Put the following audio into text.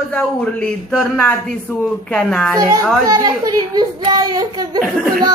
Cosa urli? Tornati sul canale. Sono ancora con il mio slime, ho cambiato colore.